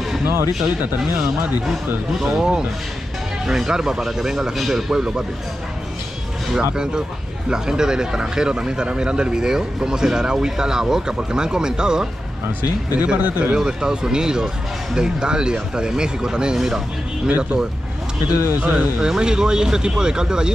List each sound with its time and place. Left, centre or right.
0.2 s speech: right
2.1 s speech: centre
6.5 s speech: centre
13.6 s speech: centre
18.6 s speech: right
18.9 s speech: centre